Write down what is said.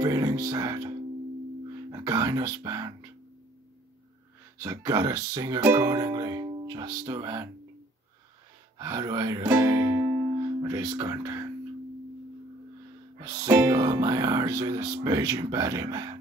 Feeling sad and kinda spent, so I gotta sing accordingly just to end. How do I relate my discontent? I sing all my heart with a speech impediment.